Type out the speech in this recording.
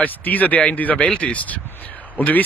Als dieser, der in dieser Welt ist. Und wir wissen,